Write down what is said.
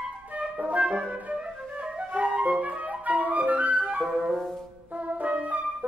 (no speech)